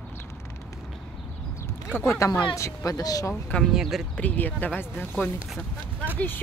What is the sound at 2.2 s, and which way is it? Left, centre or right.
Speech, left.